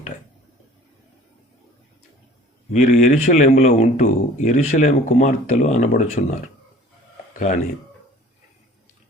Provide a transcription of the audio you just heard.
ఉంటాయి. వీరు యెరూషలేములో ఉంటూ యెరూషలేము కుమార్తెలు అనబడుచున్నారు. కానీ